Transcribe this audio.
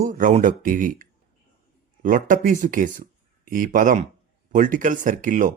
Roundup TV. లొట్టపీసు case ఈ పదం political సర్కిల్లో.